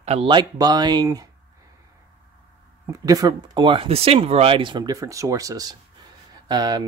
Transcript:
I like buying different or the same varieties from different sources.